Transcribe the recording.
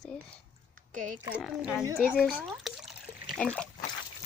Is. Oké, ik heb hem er nu Nou, dit is. En.